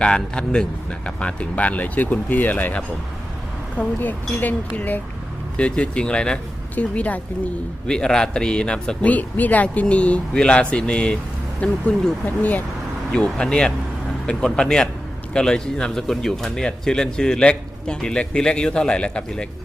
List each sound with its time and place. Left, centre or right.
0.0 s speech: centre
5.5 s speech: centre
7.9 s speech: centre
13.1 s speech: centre